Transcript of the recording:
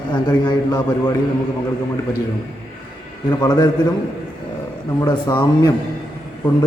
Anchoring ആയിട്ടുള്ള ആ പരിപാടിയിൽ നമുക്ക് പങ്കെടുക്കാൻ വേണ്ടി പറ്റിയിട്ടുണ്ട്. ഇങ്ങനെ പലതരത്തിലും നമ്മുടെ സാമ്യം കൊണ്ട്.